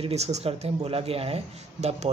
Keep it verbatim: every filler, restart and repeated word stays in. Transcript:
Discuss करते हैं। बोला गया है द.